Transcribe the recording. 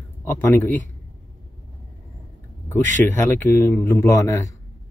2021. Kuv swm hab lub kws lug Nplog na.